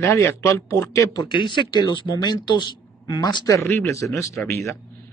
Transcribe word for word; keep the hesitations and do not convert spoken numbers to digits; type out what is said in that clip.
Y actual. ¿Por qué? Porque dice que los momentos más terribles de nuestra vida